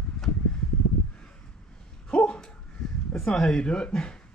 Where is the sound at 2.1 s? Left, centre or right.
Left.